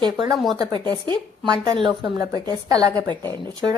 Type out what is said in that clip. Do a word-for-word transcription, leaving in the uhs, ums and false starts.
చేయకుండా మూత పెట్టేసి మంటను లో ఫ్లేమ్లో పెట్టేసి అలాగే పెట్టేయండి. చూడండి.